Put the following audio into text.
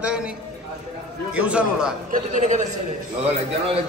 Tenis y un celular. ¿Qué tú tienes que decir? Los haitianos.